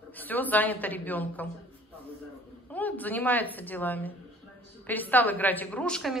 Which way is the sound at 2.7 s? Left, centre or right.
Centre.